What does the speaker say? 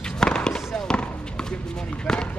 Sell it and give the money back.